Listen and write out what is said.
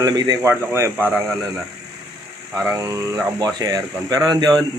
Malamig na yung kwarto ko ngayon, parang ano na. Parang nakabukas yung aircon. Pero hindi.